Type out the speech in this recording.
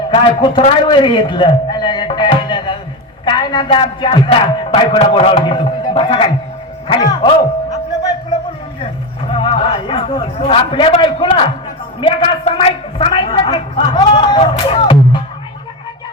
काय कुत्रा वर घेतलं? काय ना आमच्या बायकोला बोलावून घेतो. बसा खाली खाली. हो. आपल्या बायकोला बोलवून घे. आपल्या बायकोला मी का समाय.